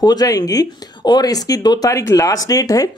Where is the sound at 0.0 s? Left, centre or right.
Left.